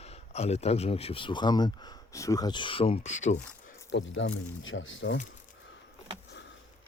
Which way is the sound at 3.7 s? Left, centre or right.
Left.